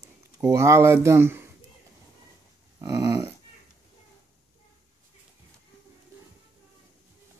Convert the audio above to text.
Go holler at them.